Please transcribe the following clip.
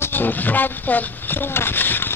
Red too much.